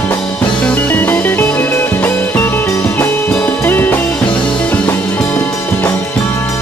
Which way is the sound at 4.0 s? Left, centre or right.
Centre.